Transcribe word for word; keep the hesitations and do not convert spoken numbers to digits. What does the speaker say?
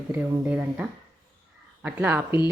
దగ్గరే ఉండేదంట. అట్లా ఆ పిల్లి.